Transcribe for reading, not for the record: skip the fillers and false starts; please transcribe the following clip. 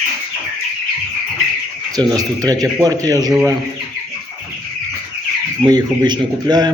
Це у нас тут третя партія живе. Ми їх обично купляємо.